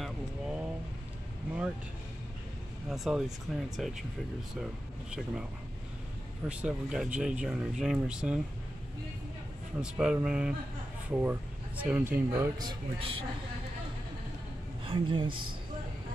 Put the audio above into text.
At Walmart, I saw these clearance action figures, so let's check them out. First up, we got J. Jonah Jameson from Spider-Man for 17 bucks, which I guess.